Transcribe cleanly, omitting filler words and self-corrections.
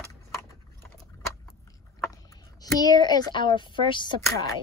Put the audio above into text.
Here is our first surprise.